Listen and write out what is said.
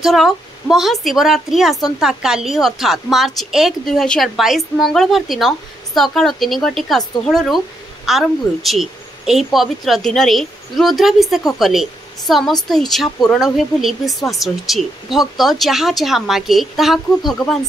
ଏଥର ମହାଶିବରାତ୍ରି ଆସନ୍ତାକାଲି ଅର୍ଥାତ୍ ମାର୍ଚ୍ଚ 1, 2022 ମଙ୍ଗଳବାର ଦିନ ସକାଳ 3 ଘଟିକା 16ରୁ ଆରମ୍ଭ ହେଉଛି। ଏହି ପବିତ୍ର ଦିନରେ ରୁଦ୍ରାଭିଷେକ କଲେ ସମସ୍ତ ଇଚ୍ଛା ପୂରଣ ହୁଏ ବୋଲି ବିଶ୍ୱାସ ରହିଛି। ଭକ୍ତ ଯାହା ଯାହା ମାଗେ ତାହାକୁ ଭଗବାନ।